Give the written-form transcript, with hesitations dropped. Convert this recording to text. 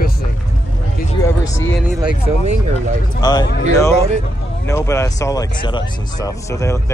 Interesting. Did you ever see any like filming or like hear about it? No, but I saw like setups and stuff. So they